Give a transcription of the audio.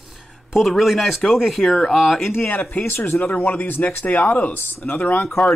Pulled a really nice Goga here. Indiana Pacers, another one of these next day autos. Another on-card.